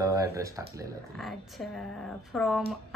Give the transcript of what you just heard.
Address टाकलेला तुम्ही. अच्छा, फ्रॉम.